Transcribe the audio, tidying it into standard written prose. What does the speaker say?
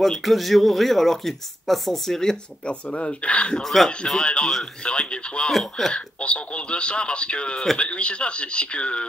Claude Giraud rire alors qu'il n'est pas censé rire, son personnage. Oui, c'est vrai, non, c'est vrai que des fois, on se rend compte de ça parce que, bah, oui, c'est ça, c'est que.